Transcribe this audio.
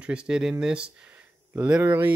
Interested in this. Literally.